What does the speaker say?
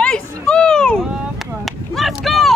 Hey, smooth! Let's go!